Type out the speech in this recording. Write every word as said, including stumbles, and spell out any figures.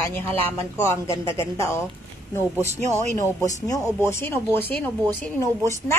Yung halaman ko, ang ganda-ganda, oh. Inubos nyo, oh. Inubos nyo. Ubusin, ubusin, ubusin, inubos na.